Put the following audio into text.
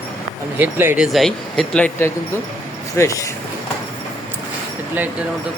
আমি হেডলাইটে যাই, হেডলাইটটা কিন্তু ফ্রেশ, হেডলাইটের মধ্যে।